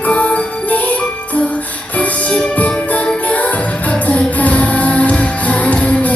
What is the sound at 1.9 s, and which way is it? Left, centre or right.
Music, left.